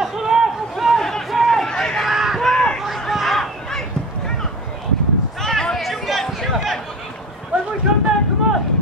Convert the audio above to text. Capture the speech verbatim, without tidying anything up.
When we come back, come on!